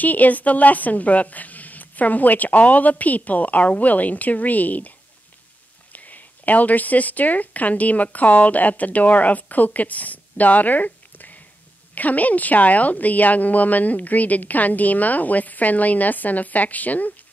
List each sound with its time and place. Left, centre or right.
0.0 s a woman's voice: left
5.9 s a woman's voice: left